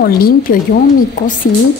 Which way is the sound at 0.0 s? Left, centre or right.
Left.